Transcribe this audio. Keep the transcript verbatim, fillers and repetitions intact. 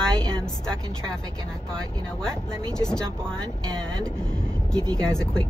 I am stuck in traffic and I thought, you know what, let me just jump on and give you guys a quick